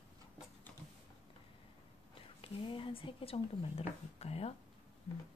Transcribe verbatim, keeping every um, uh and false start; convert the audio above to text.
두 개, 한 세 개 정도 만들어 볼까요? 음.